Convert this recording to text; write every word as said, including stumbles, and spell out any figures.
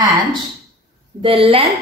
And the length.